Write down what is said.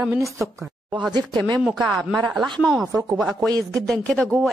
من السكر، وهضيف كمان مكعب مرق لحمه، وهفركه بقى كويس جدا كده جوه.